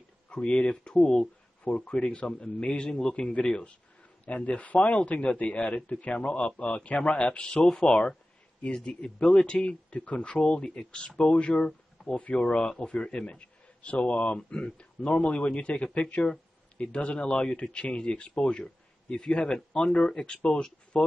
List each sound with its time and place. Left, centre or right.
0.3 s a man's voice: left
12.0 s a sound: centre
12.4 s a man's voice: left